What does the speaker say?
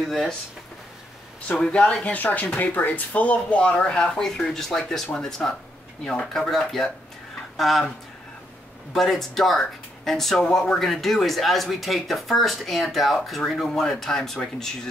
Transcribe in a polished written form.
This. So we've got it construction paper. It's full of water halfway through, just like this one that's not, you know, covered up yet. But it's dark. And so what we're going to do is, as we take the first ant out, because we're going to do them one at a time so I can just use